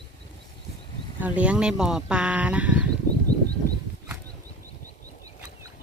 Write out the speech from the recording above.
เราเลี้ยงในบ่อปลานะคะ